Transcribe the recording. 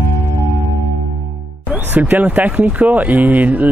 Sul piano tecnico,